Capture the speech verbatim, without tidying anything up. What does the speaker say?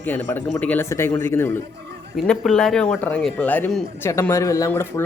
പടക്കം പൊട്ടിക്കെല്ലാം സെറ്റ് ആയിക്കൊണ്ടിരിക്കുന്നേ ഉള്ളൂ. പിന്നെ പിള്ളേരും അങ്ങോട്ട് ഇറങ്ങി. പിള്ളേരും ചേട്ടന്മാരും എല്ലാം കൂടെ ഫുൾ.